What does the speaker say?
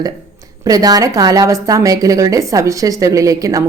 പ്രധാന കാലാവസ്ഥാ മേഖലകളുടെ സവിശേഷതകളിലേക്ക് നമുക്ക്.